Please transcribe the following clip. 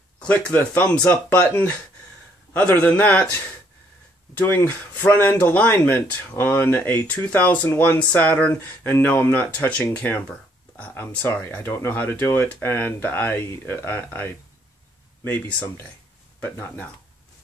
Click the thumbs up button. Other than that, doing front end alignment on a 2001 Saturn, and no, I'm not touching camber. I'm sorry, I don't know how to do it, and I maybe someday, but not now.